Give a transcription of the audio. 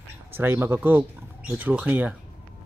ស្រីមកកកោកវាឆ្លោះគ្នា។